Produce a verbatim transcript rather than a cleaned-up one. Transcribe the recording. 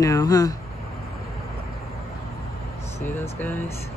Now, huh? See those guys?